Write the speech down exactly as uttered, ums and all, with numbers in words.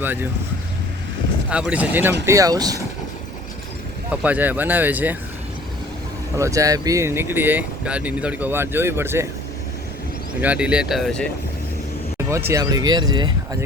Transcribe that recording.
બાજુ આપણી છે જીનમ ટી હાઉસ. પપ્પા ચાય બનાવે છે. હલો, ચાય પી નીકળી જાય. ગાડીની થોડીક વાર જોવી પડશે, ગાડી લેટ આવે છે. પછી આપણી ઘેર છે આજે.